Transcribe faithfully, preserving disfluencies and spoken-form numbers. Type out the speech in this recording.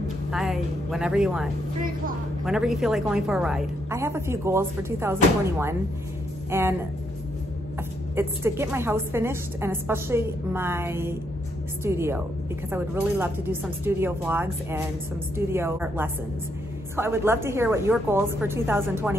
Hi, whenever you want. Three o'clock. Whenever you feel like going for a ride. I have a few goals for two thousand twenty-one, and it's to get my house finished, and especially my studio, because I would really love to do some studio vlogs and some studio art lessons. So I would love to hear what your goals for two thousand twenty-one.